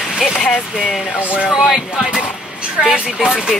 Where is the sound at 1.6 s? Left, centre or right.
Centre.